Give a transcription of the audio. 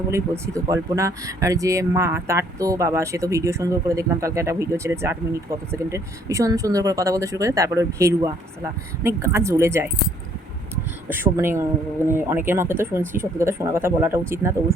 বলেই বলছি। তো কল্পনা আর যে মা, তার তো বাবা, সে তো ভিডিও সুন্দর করে দেখলাম কালকে একটা ভিডিও ছেড়েছে 8 মিনিট কত সেকেন্ডের, ভীষণ সুন্দর করে কথা বলতে শুরু করে। তারপরে ওই ভেরুয়া সালা, মানে গা জ্বলে যায়। মানে মানে অনেকের মুখে তো শুনছি, সত্যি কথা শোনা কথা বলাটা উচিত না, তবু।